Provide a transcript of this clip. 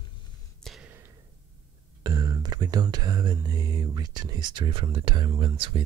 But we don't have any written history from the time whence we